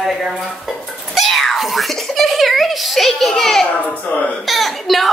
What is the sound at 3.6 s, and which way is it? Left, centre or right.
Speech, left.